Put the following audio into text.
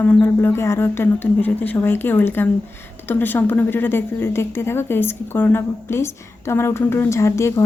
মণ্ডল ব্লগে আরও একটা নতুন ভিডিওতে সবাইকে welcome. তো তোমরা সম্পূর্ণ ভিডিওটা দেখতে দেখতে থাকো, কেউ স্কিপ করো না প্লিজ। তো আমরা উঠোন টুঠোন ঝাড় দিয়ে ঘর।